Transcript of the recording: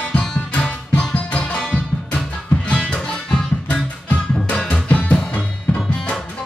(no speech)